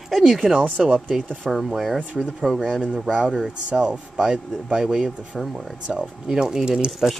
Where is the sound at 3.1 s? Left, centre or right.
Right.